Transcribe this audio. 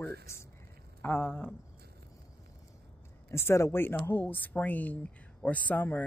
Works. Instead of waiting a whole spring or summer.